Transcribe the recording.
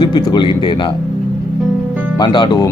புதுப்பித்துக் கொள்கின்றேனா? மன்றாடுவோம்.